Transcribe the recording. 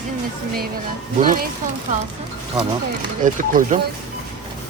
Ezilmesin meyveler. Bunlar en son kalsın. Tamam. Koyabiliriz. Eti koydum. Koy.